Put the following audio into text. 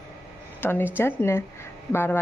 તનિષ જાત ને 12.